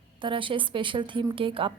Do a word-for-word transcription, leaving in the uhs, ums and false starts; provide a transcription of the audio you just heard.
तर असे special theme cake आप.